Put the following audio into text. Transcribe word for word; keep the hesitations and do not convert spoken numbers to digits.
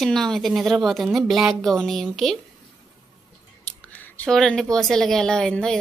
చిన్న అయితే నిద్రపోతుంది బ్లాక్ గౌన్కి. చూడండి పూసలుగా ఎలా అయిందో.